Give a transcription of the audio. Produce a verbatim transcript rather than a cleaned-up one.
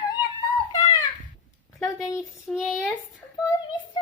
Klaudia, nic ci nie jest? Boli mnie.